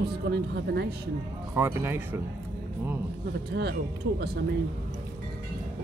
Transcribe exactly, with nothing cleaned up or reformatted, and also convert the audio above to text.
Has gone into hibernation. Hibernation. Mm. Like a turtle. Tortoise, I mean.